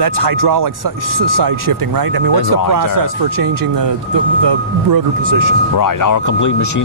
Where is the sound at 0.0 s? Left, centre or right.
Right.